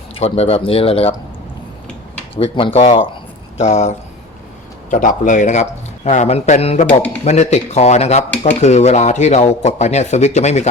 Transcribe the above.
ชนไปแบบนี้เลยนะครับ สวิตช์มันก็ จะดับเลยนะครับมันเป็นระบบ magnetic coil นะครับ ก็คือเวลาที่เรากดไปเนี่ยสวิตช์จะไม่มี